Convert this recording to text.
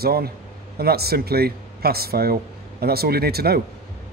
On, and that's simply pass fail, and that's all you need to know.